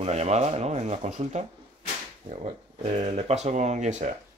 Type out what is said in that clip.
Una llamada, ¿no? En una consulta. Digo, bueno, le paso con quien sea.